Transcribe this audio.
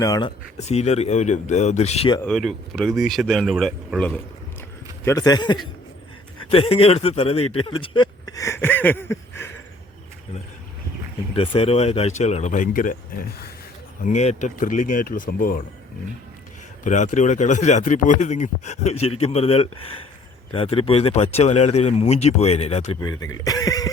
ആണ് സീനറി, ഒരു ദൃശ്യ ഒരു പ്രകൃതി ദൃശ്യതയാണ് ഇവിടെ ഉള്ളത്. ചേട്ടാ, തേങ്ങ എടുത്ത് തലേന്ന് കിട്ടി. രസകരമായ കാഴ്ചകളാണ്. ഭയങ്കര അങ്ങേയറ്റം ത്രില്ലിംഗ് ആയിട്ടുള്ള സംഭവമാണ്. ഇപ്പോൾ രാത്രി ഇവിടെ കിടന്ന് രാത്രി പോയിരുന്നെങ്കിൽ, ശരിക്കും പറഞ്ഞാൽ രാത്രി പോയിരുന്ന പച്ച മലയാളത്തിൽ മൂഞ്ചി പോയേനെ രാത്രി പോയിരുന്നെങ്കിൽ.